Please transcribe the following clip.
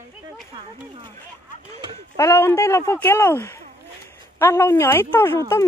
Pais los ua ntej los pog Kiab lauj. Nqa hlau nyom ib tog zus tuaj.